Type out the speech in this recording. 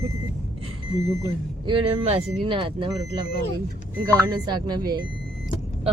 બીજું કોઈ નહીં. એવું માસીના હાથના રોટલા ભાવે, ગવાનું શાક ના બે.